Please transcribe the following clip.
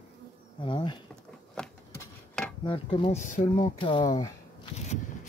Voilà. Là, elle commence seulement qu'à